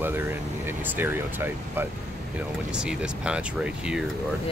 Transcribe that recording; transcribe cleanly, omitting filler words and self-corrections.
Weather and you stereotype, but you know, when you see this patch right here, or